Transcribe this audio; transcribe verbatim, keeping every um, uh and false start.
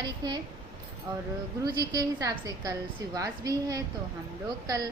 तारीख है और गुरुजी के हिसाब से कल शिववास भी है, तो हम लोग कल।